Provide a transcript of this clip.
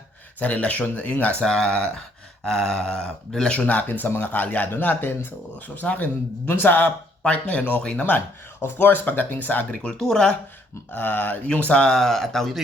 Sa relasyon, yun nga, sa relasyon natin sa mga kaalyado natin. So sa akin, dun sa part na yun, okay naman. Of course, pagdating sa agrikultura, yung sa, tawag dito,